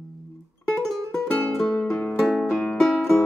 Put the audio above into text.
(no speech)